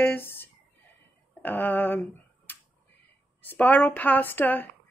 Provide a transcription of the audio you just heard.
Spiral pasta.